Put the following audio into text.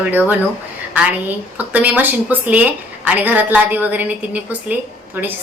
Video बनवू. आणि फक्त मी मशीन पुसली आहे आणि घरात लादी वगैरे नितीननी पुसली थोडीशी.